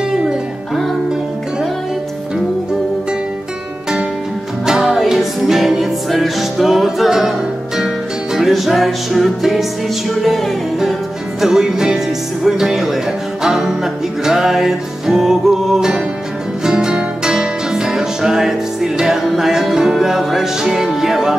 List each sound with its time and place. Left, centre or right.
4.6 s music: centre